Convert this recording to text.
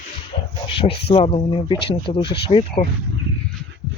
Щось слабо, вони обично то дуже швидко.